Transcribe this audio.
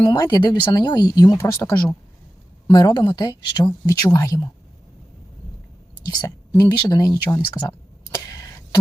Момент я дивлюся на нього і йому просто кажу: ми робимо те, що відчуваємо. І все. Він більше до неї нічого не сказав.